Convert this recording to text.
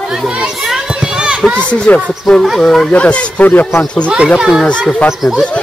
Peki sizce futbol ya da spor yapan çocukla yapmayan arasındaki fark nedir?